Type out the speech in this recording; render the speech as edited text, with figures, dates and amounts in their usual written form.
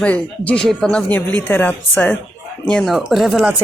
Dzisiaj ponownie w Literatce. Nie no, rewelacja.